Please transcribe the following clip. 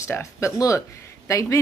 Stuff. But look, they've been